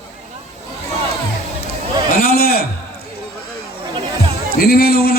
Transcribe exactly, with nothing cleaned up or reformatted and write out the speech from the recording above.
அதனால இனிமேல் உங்க.